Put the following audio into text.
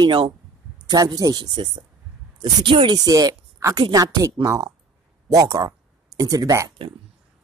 Transportation system. The security said I could not take my walker into the bathroom.